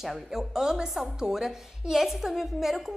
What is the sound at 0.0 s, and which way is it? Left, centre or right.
A woman's voice, centre.